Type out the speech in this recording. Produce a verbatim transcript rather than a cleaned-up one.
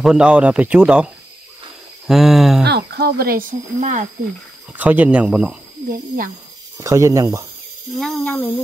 เพิ่นเอานะไปจูดเอา อ้าวเข้าบ่ได้มาติ เขาเย็นยังบ่เนาะ เย็นยัง เขาเย็นยังบ่ ยังยังเลย